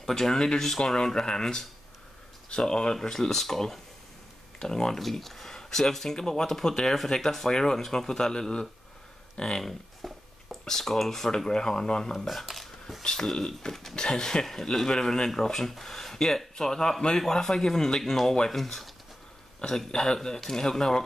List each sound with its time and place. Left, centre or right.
0.0 s speech: centre
10.0 s a sound: centre
10.6 s speech: centre
12.2 s speech: centre
13.0 s speech: centre
19.9 s speech: centre
20.2 s speech: centre